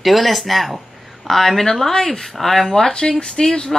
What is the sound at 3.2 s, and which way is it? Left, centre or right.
Speech, left.